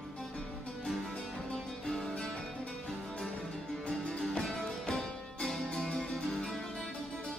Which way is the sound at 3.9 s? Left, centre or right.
Centre.